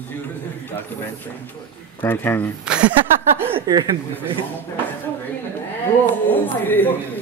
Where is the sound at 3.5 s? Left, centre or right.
Centre.